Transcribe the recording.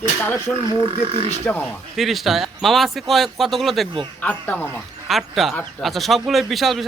Collection মোট দিয়ে 30টা মামা। 30টা। মামা আজকে কতগুলো দেখবো? 8টা মামা। 8টা। আটটা। আচ্ছা, সবগুলোই বিশাল বিশাল।